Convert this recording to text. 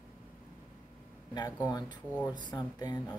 Not going towards something or